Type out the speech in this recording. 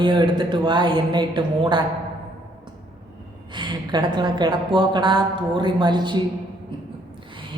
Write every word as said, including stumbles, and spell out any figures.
എടുത്തിട്ട് വാ, എന്നെ ഇട്ട് മൂടാൻ. കിടക്കണ കിടപ്പോക്കടാ തൂറി മലിച്ച്.